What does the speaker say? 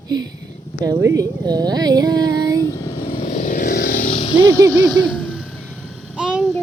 Sabi, ay, ay. And.